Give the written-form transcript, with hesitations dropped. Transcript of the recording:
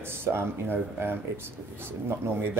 It's not normally.